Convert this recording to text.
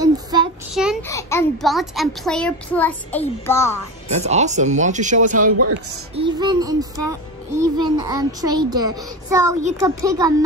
Infection and bot and player plus a bot. That's awesome. Why don't you show us how it works? Even trader. So you can pick a